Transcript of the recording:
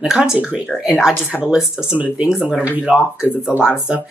and a content creator. And I just have a list of some of the things. I'm going to read it off because it's a lot of stuff.